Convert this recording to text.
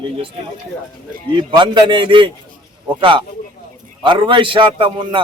తెలియజేస్తున్నాం. ఈ బంద్ అనేది ఒక 60% ఉన్న.